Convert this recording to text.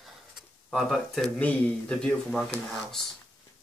Alright, back to me, the beautiful Mark in the house.